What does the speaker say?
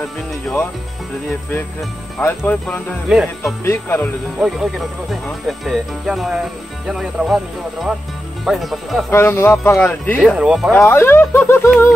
Vine yo, le dije, fíjate, ay, voy por donde ese viejito pícaro, le dije. Oye, lo que sé, ya no voy a trabajar, ni yo voy a trabajar. Váyase para su casa. Pero me va a pagar el día. Sí, se lo voy a pagar. Ay.